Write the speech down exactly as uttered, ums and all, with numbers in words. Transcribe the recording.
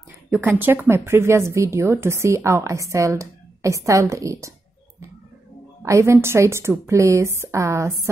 You can check my previous video to see how I styled, I styled it. I even tried to place uh,